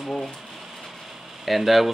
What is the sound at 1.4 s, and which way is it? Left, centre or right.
Speech, centre.